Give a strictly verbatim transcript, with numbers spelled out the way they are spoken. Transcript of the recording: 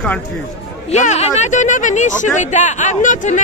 Countries. Yeah, and I don't have an issue Okay. with that. I'm not an